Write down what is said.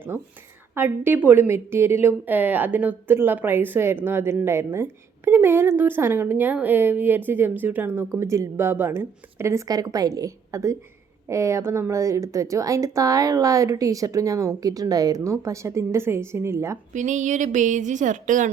അടിപൊളി മെറ്റീരിയലും അതിനൊത്തുള്ള പ്രൈസും ആയിരുന്നു അതിനുണ്ടായിരുന്നത്. പിന്നെ മേലെന്തോ ഒരു സാധനം കണ്ടു. ഞാൻ വിചാരിച്ച് ജംപ് സ്യൂട്ടാണെന്ന് നോക്കുമ്പോൾ ജിൽബാബാണ്. മറ്റേ നിസ്കാരക്കുപ്പായില്ലേ അത്. അപ്പോൾ നമ്മൾ എടുത്ത് വെച്ചു. അതിന്റെ താഴെയുള്ള ഒരു ടീഷർട്ടും ഞാൻ നോക്കിയിട്ടുണ്ടായിരുന്നു, പക്ഷെ അതിന്റെ സൈസിനില്ല. പിന്നെ ഈ ഒരു ബേജ് ഷർട്ട്.